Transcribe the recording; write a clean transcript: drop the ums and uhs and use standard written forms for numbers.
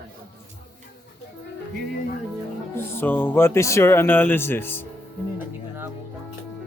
So, what is your analysis?